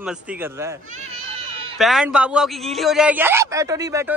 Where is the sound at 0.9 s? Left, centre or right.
Right.